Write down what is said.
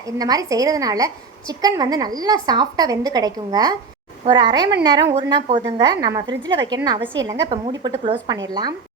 இந்த மாதிரி செய்கிறதுனால சிக்கன் வந்து நல்லா சாஃப்டாக வெந்து கிடைக்குங்க. ஒரு அரை மணி நேரம் ஊறினா போதுங்க. நம்ம ஃப்ரிட்ஜில் வைக்கணும்னு அவசியம் இல்லைங்க. இப்போ மூடி போட்டு க்ளோஸ் பண்ணிடலாம்.